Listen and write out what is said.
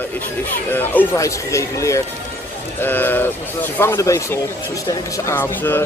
Is overheidsgereguleerd. Ze vangen de beesten op, ze sterken ze aan, ze